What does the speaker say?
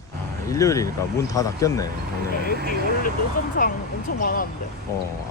아, 일요일이니까 문 다 닫혔네 오늘. 여기 원래 노점상 엄청 많았는데. 어.